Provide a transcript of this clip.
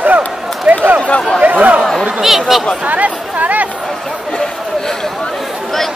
잘했어, 잘했어.